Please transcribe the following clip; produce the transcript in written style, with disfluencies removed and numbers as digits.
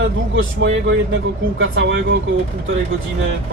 Długość mojego jednego kółka całego około 1,5 godziny.